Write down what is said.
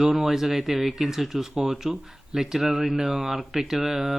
Zone వైజ్గా అయితే vacancy చూసుకోవచ్చు. Lecturer in architecture.